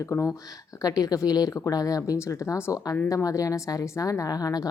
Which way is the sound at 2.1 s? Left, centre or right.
Left.